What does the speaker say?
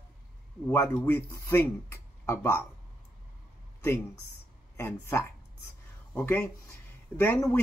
What we think about things and facts. Okay? Then we